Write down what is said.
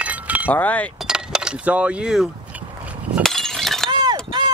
All right, it's all you.